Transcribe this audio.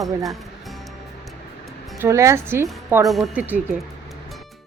হবে না। চলে আসছি পরবর্তী ট্রিকে।